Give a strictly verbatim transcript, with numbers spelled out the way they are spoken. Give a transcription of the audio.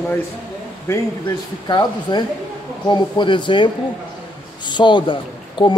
Mas bem diversificados, né? Como, por exemplo, solda.